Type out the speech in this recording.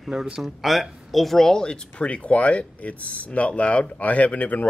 noticing? Overall, it's pretty quiet. It's not loud. I haven't even